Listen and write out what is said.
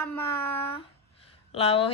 Mama. Lawuh.